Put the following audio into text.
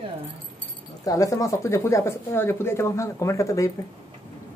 ᱱᱚᱛᱮ ᱟᱞᱮ ᱥᱮᱫ ᱢᱟ ᱥᱚᱠᱛᱚ ᱡᱟᱹᱯᱩᱫᱮᱜᱼᱟ, ᱟᱯᱮ ᱥᱮᱫ ᱫᱚ ᱡᱟᱹᱯᱩᱫᱮᱜᱼᱟ ᱪᱮ ᱵᱟᱝ ᱦᱟᱸᱜ ᱠᱚᱢᱮᱱᱴ ᱠᱟᱛᱮ ᱞᱟᱹᱭ ᱯᱮ᱾